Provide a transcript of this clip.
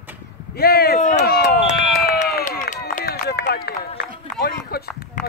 Jest! Brawo! Widzisz, mówiłem, że wpadnie. Oli, chodź.